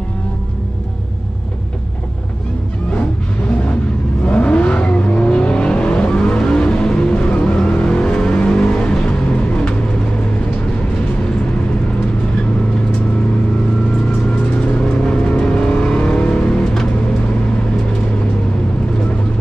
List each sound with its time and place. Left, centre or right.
4.3 s vehicle: left
14.3 s vehicle: left